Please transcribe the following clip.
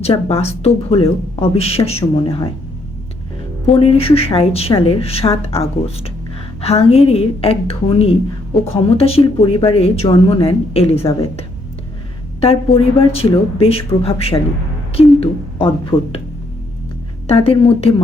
যা বাস্তব হলেও অবিশ্বাস্য মনে হয়। 1560 সালের 7 আগস্ট হাঙ্গেরির এক ধনী ও ক্ষমতাশীল পরিবারে জন্ম নেন এলিজাবেথ। তার পরিবার ছিল বেশ প্রভাবশালী, কিন্তু অদ্ভুত। তাদের মধ্যে।